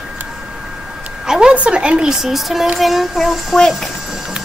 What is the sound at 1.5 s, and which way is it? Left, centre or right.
A woman's voice, right.